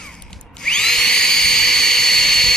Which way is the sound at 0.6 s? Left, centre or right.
Centre.